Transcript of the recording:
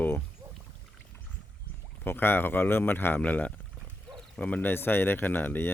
พ่อค้าเขาก็เริ่มมาถามแล้วล่ะ ว่ามันได้ไส้ได้ขนาดหรือยัง.